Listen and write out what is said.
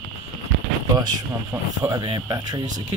Bosch 1.5 amp batteries. The